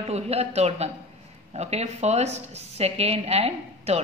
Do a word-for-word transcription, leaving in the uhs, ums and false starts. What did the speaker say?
To here third one. Okay, first, second and third.